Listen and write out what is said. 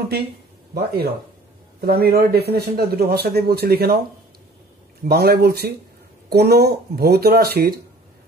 ত্রুটি বা এরর। তাহলে আমি এররের ডেফিনেশনটা দুটো ভাষাতে বলছি, লিখে নাও। বাংলায় বলছি, কোনো ভৌত রাশির